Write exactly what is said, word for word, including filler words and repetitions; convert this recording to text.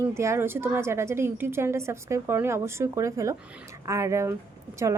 দেওয়া রয়েছে। তোমরা যারা যারা ইউটিউব চ্যানেলটা সাবস্ক্রাইব করোনি, অবশ্যই করে ফেলো। আর চলো।